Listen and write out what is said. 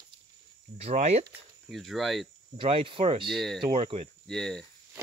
Dry it? You dry it. Dry it first to work with. Yeah.